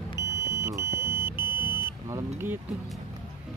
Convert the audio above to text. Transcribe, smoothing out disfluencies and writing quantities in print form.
Tuh. Malam begitu.